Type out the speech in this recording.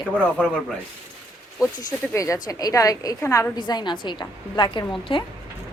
একেবারে অফারেবল প্রাইস। 2500-তে পেয়ে যাচ্ছেন। এটা এখানে আরো ডিজাইন আছে, এটা ব্ল্যাকের মধ্যে।